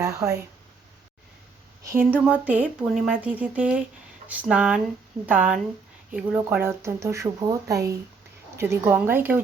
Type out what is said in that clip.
হয়। হিন্দু মতে পূর্ণিমা তিথিতে স্নান, দান এগুলো করা অত্যন্ত শুভ। তাই যদি গঙ্গায় কেউ